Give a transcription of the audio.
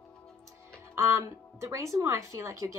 The reason why I feel like you're